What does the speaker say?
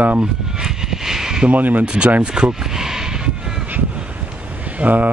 The monument to James Cook.